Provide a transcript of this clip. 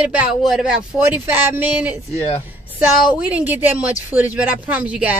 About what, about 45 minutes? Yeah. So we didn't get that much footage, but I promise you guys.